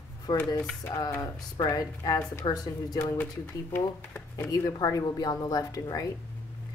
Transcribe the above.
For this spread as the person who's dealing with two people, and either party will be on the left and right.